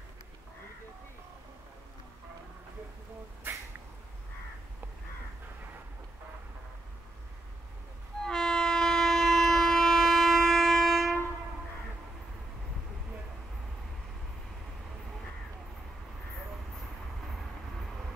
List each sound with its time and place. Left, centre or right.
3.4 s cat: right
8.2 s train: centre